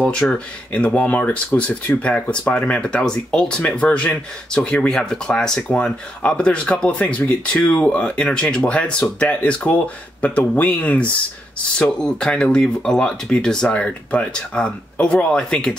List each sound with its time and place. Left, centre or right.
0.0 s speech: centre